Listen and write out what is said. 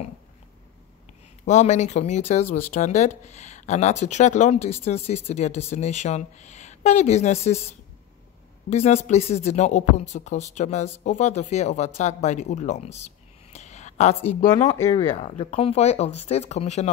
While many commuters were stranded and had to trek long distances to their destination, many business places did not open to customers over the fear of attack by the hoodlums. At Igbona area, the convoy of the State Commissioner